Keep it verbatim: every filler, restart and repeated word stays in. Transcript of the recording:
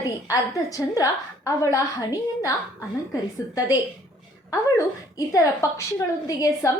ಅರ್ಧಚಂದ್ರ ಅವಳ ಹಣೆಯನ್ನ ಅಲಂಕರಿಸುತ್ತದೆ. ಅವಳು ಇತರ ಪಕ್ಷಿಗಳೊಂದಿಗೆ.